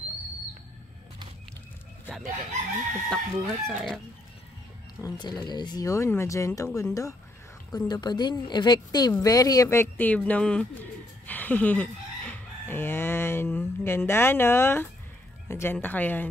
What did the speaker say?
Dami rin. Nagtakbuhan, sayang. Ayan sila guys. Yun, magenta. Ang ganda. Ganda pa din. Effective. Very effective ng... Ayan. Ganda, no? Magenta ko yan.